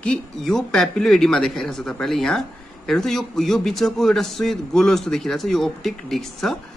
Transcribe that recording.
कि यो प्यापिलो एडिमा देखाइरहेछ तपाईँले। यहाँ हेर्नु त, यो बिचको एउटा सेतो गोलो जस्तो देखिरहेछ, यो ओप्टिक डिस्क छ।